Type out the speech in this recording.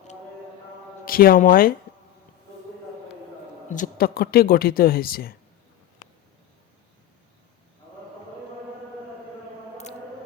ক্ষিয়ময় যুক্তাক্ষরটি গঠিত হয়েছে।